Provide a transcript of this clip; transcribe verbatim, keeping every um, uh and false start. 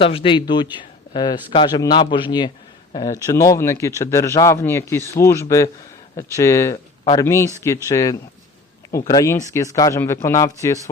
Завжди йдуть, скажімо, набожні чиновники, чи державні якісь служби, чи армійські, чи українські, скажімо, виконавці.